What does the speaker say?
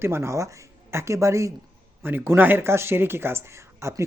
শক্তিমান হওয়া একেবারেই মানে গুনাহের কাজ, শিরকি কাজ। আপনি।